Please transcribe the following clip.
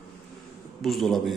Buzdolabı.